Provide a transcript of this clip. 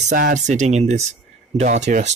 Sad sitting in this dot here.